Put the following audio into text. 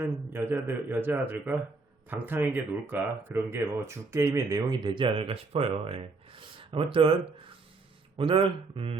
여자들과 방탕하게 놀까, 그런 게 뭐 주 게임의 내용이 되지 않을까 싶어요. 예. 아무튼 오늘.